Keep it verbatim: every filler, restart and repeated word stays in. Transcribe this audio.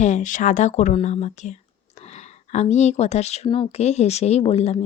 হ্যাঁ, সাদা করো না আমাকে। আমি এই কথার শুনে ওকে হেসেই বললাম।